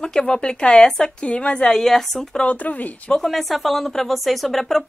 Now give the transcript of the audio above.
Que eu vou aplicar essa aqui, mas aí é assunto para outro vídeo. Vou começar falando para vocês sobre a